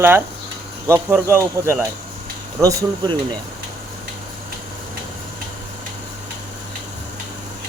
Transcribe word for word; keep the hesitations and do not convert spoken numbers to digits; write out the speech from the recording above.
জেলার গফরগাঁও উপজেলায় রসুলপুর ইউনিয়ন।